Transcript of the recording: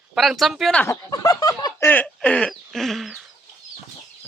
Parang champion ah.